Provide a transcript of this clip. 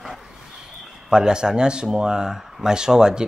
Pada dasarnya semua mahasiswa wajib